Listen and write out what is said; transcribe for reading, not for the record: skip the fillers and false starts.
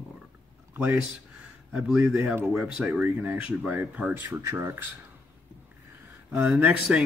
place. I believe they have a website where you can actually buy parts for trucks. The next thing